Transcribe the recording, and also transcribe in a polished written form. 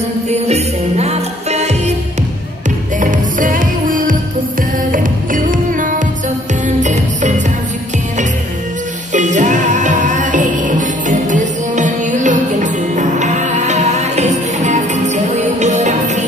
Feel the same, not afraid. They will say we look pathetic. You know it's authentic. Sometimes you can't explain. And I feel dizzy when you look into my eyes. Have to tell you what I feel.